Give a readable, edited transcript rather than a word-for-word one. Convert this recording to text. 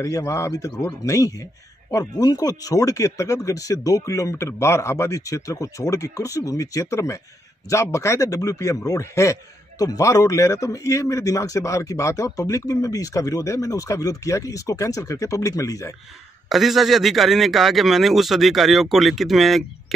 रही है, वहाँ अभी तक रोड नहीं है और उनको छोड़ के तखतगढ़ से 2 किलोमीटर बाहर आबादी क्षेत्र को छोड़ के कृषि भूमि क्षेत्र में जहाँ बाकायदा WPM road है तो वहाँ रोड ले रहे, तो ये मेरे दिमाग से बाहर की बात है और पब्लिक में भी इसका विरोध है। मैंने उसका विरोध किया कि इसको कैंसिल करके पब्लिक में ली जाए। अधिशासी अधिकारी ने कहा कि मैंने उस अधिकारियों को लिखित में